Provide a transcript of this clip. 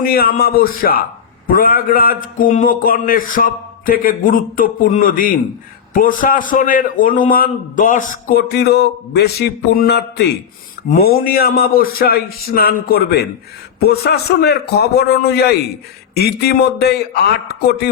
অমাবস্যা প্রয়াগরাজ কুম্ভকর্ণের সব থেকে গুরুত্বপূর্ণ দিন। প্রশাসনের অনুমান 10 কোটিরও বেশি পুণ্যার্থী মৌনী অমাবস্যায় স্নান করবেন। প্রশাসনের খবর অনুযায়ী ইতিমধ্যেই 8 কোটি।